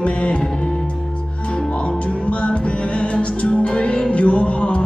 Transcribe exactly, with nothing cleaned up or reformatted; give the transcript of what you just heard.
I'll do my best to win your heart.